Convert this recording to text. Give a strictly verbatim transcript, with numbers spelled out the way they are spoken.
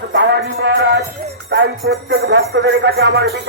বাবাজি মহারাজ। তাই প্রত্যেক ভক্তদের কাছে আমার।